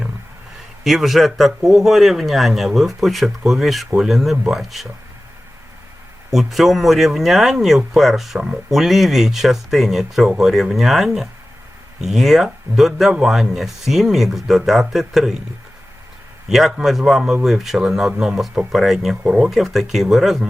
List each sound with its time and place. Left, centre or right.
0.9 s speech: centre
6.3 s speech: centre
16.5 s speech: centre
19.2 s speech: centre
19.5 s speech: centre